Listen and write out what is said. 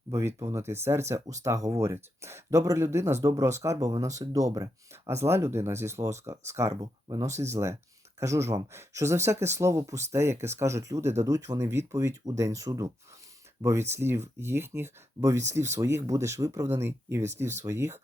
Бо від повноти серця уста говорять. Добра людина з доброго скарбу виносить добре, а зла людина зі злого скарбу виносить зле. Кажу ж вам, що за всяке слово пусте, яке скажуть люди, дадуть вони відповідь у день суду. Бо від слів своїх будеш виправданий, і від слів своїх.